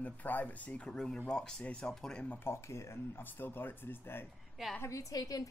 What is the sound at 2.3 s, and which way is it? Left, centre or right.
Speech, left.